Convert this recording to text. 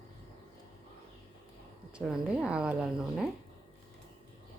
చూడండి, ఆవాల నూనె.